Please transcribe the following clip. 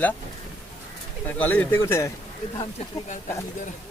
College इथे कुठे आहे?